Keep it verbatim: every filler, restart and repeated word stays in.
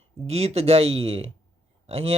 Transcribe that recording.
ગીત ગાઈએ. અહીંયા.